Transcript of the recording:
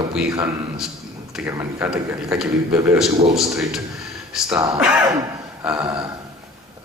Που είχαν τα γερμανικά, τα γαλλικά και βεβαίως η Wall Street στα